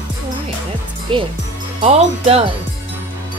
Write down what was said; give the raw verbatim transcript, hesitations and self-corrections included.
All right, that's it. All done.